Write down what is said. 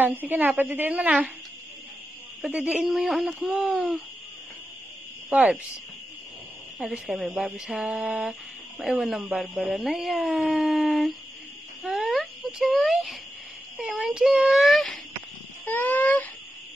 Sige na, padidiin mo na. Padidiin mo yung anak mo. Barbs. Alis kami, Barbs, ha. Maiwan ng Barbara na yan. Ha? Chay? Maiwan siya. Ha?